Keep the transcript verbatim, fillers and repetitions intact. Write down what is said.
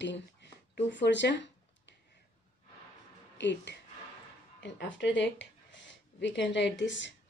Two four ja eight, and after that we can write this.